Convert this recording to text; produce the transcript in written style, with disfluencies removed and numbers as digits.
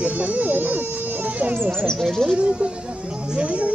रोई रोई।